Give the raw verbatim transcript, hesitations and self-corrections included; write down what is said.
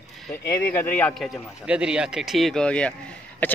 ते ये भी गदरी आखे च माशा। गदरी आखे, ठीक हो गया। अच्छा।